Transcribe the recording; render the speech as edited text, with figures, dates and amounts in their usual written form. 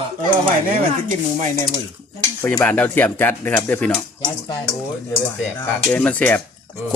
เออ เอาไว้แน่ ว่าจะกินมื้อใหม่แน่เว้ย พยาบาลดาวเทียมจัดนะครับเด้อพี่น้อง จัดไป โอ้ย เดี๋ยวมันแสบครับ เดี๋ยวมันแสบ